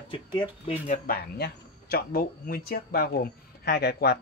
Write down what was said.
Trực tiếp bên Nhật Bản nhá. Chọn bộ nguyên chiếc bao gồm hai cái quạt.